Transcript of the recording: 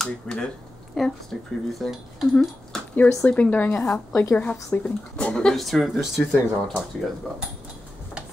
We did? Yeah. Sneak preview thing? Mm-hmm. You were sleeping during it, half, like you were half sleeping. Well, there's two things I want to talk to you guys about.